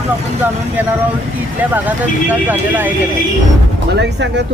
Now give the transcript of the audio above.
आपण जाणून घेणार आहोत की इथल्या भागाचा विकास झालेला आहे का नाही. मला एक सांगा.